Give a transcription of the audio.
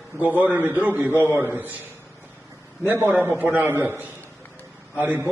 Govorili drugi govornici. Ne moramo ponavljati, ali.